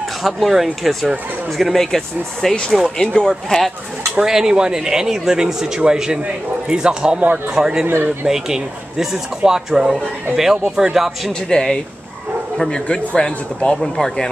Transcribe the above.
Cuddler and kisser who's going to make a sensational indoor pet for anyone in any living situation. He's a Hallmark card in the making. This is Quattro, available for adoption today from your good friends at the Baldwin Park Animal.